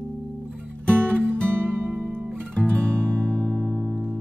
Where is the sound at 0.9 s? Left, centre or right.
Right.